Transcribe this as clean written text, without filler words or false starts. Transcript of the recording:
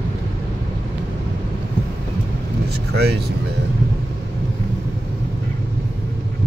It's crazy, man.